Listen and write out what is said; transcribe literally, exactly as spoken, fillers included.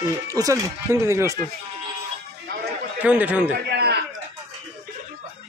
उचल, ठेवून दे तिकडे उचलून, ठेवून दे, ठेवून दे.